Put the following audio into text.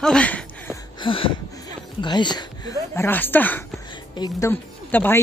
अब गाइस रास्ता एकदम तबाही।